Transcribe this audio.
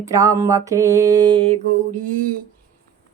ত্র্যম্বকে Gauri.